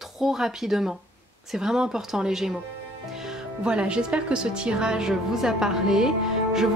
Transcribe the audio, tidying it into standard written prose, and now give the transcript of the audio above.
trop rapidement. C'est vraiment important les Gémeaux. Voilà, j'espère que ce tirage vous a parlé. Je vous